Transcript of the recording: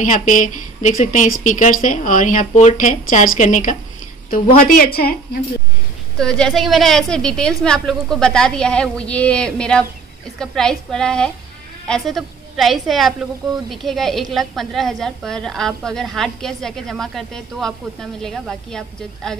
यहाँ पे देख सकते हैं स्पीकर्स है और यहाँ पोर्ट है चार्ज करने का, तो बहुत ही अच्छा है यहाँ। तो जैसा कि मैंने ऐसे डिटेल्स में आप लोगों को बता दिया है, वो ये मेरा इसका प्राइस पड़ा है। ऐसे तो प्राइस है आप लोगों को दिखेगा 1,15,000, पर आप अगर हार्ड कैश जाके जमा करते हैं तो आपको उतना मिलेगा। बाकी आप जो अगर